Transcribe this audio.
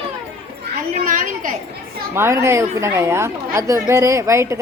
ಅಂದ್ರೆ ಮಾವಿನಕಾಯಿ. ಮಾವಿನಕಾಯಿ ಉಪ್ಪಿನಕಾಯ? ಅದು ಬೇರೆ ವೈಟ್.